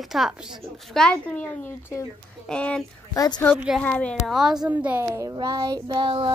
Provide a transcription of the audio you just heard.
TikTok. Subscribe to me on YouTube. And let's hope you're having an awesome day. Right, Bella?